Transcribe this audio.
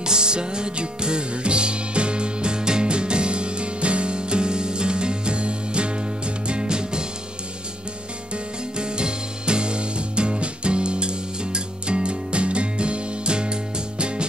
Inside your purse.